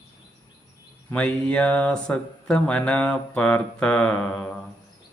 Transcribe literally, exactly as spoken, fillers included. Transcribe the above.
മയ്യാസക്തമനാ Partha.